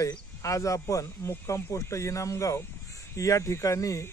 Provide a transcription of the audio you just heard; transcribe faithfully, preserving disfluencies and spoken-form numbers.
आज आपण मुक्काम पोस्ट इनामगाव या ठिकाणी.